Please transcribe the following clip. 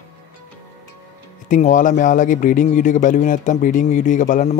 ඉතින් ඔයාලා මෙයාලගේ breeding video එක බැලුවේ නැත්නම් බ්‍රීඩින් වීඩියෝ එක බලන්න.